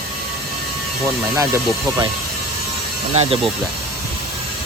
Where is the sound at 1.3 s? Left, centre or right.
Centre.